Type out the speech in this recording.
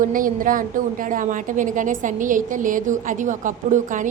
ఉన్న ఇంద్ర అంటూ ఉంటాడు. ఆ మాట వినగానే సన్నీ అయితే లేదు అది ఒకప్పుడు, కానీ.